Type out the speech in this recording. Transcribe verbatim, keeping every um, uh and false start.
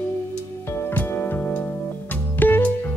(no speech)